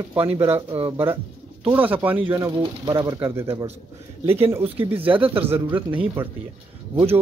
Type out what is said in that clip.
पानी थोड़ा सा पानी जो है ना वो बराबर कर देता है बर्ड्स को, लेकिन उसकी भी ज़्यादातर ज़रूरत नहीं पड़ती है। वो जो।